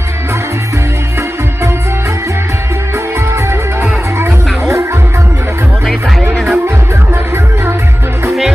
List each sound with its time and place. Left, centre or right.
4.2 s music: right
6.3 s music: centre